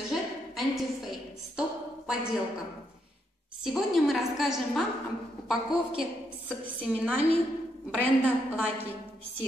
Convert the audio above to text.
Сюжет «Антифейк. Стоп подделкам». Сегодня мы расскажем вам об упаковке с семенами бренда Lucky Seed.